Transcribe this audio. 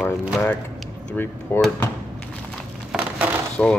My Mac 3-port solenoid.